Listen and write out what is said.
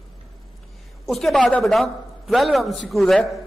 उसके बाद है बेटा 12 MCQs है।